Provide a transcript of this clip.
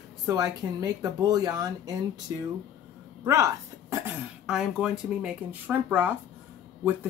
So I can make the bouillon into broth. I am going to be making shrimp broth with the